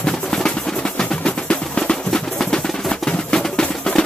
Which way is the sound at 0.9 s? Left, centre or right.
Left.